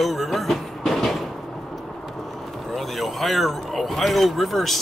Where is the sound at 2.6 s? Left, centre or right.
Centre.